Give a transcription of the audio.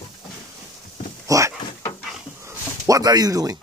What? What are you doing?